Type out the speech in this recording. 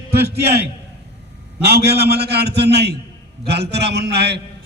Trustee आहे, नाव घ्यायला मला काय अडचण नाही, गालतरा म्हणून आहे.